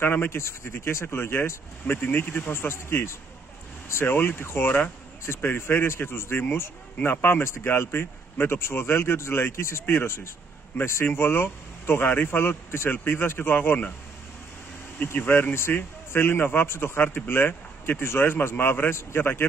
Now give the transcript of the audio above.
Κάναμε και στις φοιτητικές εκλογές με τη νίκη της Πανσπαστικής. Σε όλη τη χώρα, στις περιφέρειες και τους δήμους, να πάμε στην κάλπη με το ψηφοδέλτιο της λαϊκής συσπείρωσης, με σύμβολο το γαρίφαλο της ελπίδας και του αγώνα. Η κυβέρνηση θέλει να βάψει το χάρτη μπλε και τις ζωές μας μαύρες για τα κέρδη.